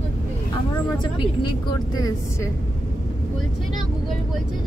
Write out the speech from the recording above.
আমারও মনে হচ্ছে পিকনিক করতে এসছে। বলছে না, গুগল বলছে।